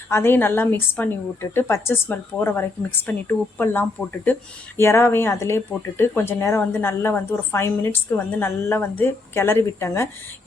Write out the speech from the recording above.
அதையும் நல்லா மிக்ஸ் பண்ணி விட்டுட்டு பச்சை ஸ்மெல் போகிற வரைக்கும் மிக்ஸ் பண்ணிவிட்டு உப்பெல்லாம் போட்டுட்டு எறாவையும் அதிலே போட்டுட்டு கொஞ்சம் நேரம் வந்து நல்லா வந்து ஒரு 5 மினிட்ஸ்க்கு வந்து நல்லா வந்து கிளறி விட்டேங்க.